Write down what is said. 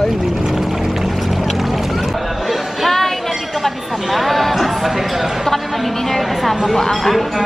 Hi! Nandito kami sa Max. Ito kami magdi-dinner, kasama ko ang aking